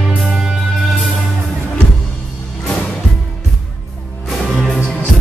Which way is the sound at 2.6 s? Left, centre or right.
Centre.